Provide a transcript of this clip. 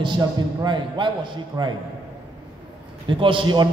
She has been crying. Why was she crying? Because she